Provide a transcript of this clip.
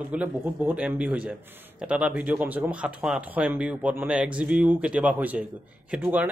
গ'লে বহুত বহুত MB হৈ যায়। এটা এটা ভিডিঅ' কমচে কম 700-800 MBৰ ওপৰত, মানে 1 GBও কেতিয়াবা হৈ যায়গৈ। সেইটো কাৰণে।